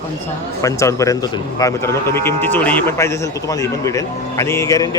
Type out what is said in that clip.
55 पर्यंत होतील. पहा मित्रांनो, कमी किमतीची जोडी ही पण पाहिजे असेल तर तुम्हाला ही पण भेटेल आणि गॅरंटी.